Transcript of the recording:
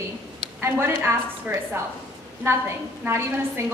And what it asks for itself. Nothing, not even a single